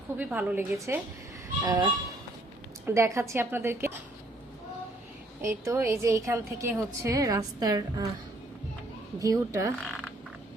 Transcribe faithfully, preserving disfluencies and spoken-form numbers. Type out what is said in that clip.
খুবই ভালো লেগেছে। দেখাচ্ছি আপনাদেরকে। এই তো, এই যে এখান থেকে হচ্ছে রাস্তার ভিউটা।